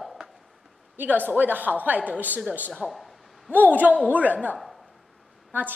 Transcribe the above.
一个所谓的好坏得失的时候，目中无人了。那。